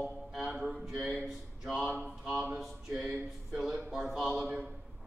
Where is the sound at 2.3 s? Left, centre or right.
Right.